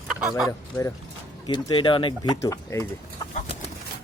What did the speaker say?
বাইরে বাইরে। কিন্তু এটা অনেক ভীতু, এই যে।